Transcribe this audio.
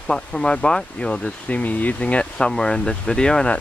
Platform I bought. You'll just see me using it somewhere in this video, and at